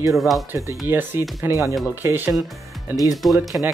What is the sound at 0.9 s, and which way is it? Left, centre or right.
Speech, right.